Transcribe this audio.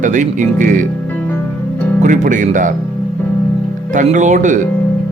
இங்கு குறிப்பிடுகின்றார். தங்களோடு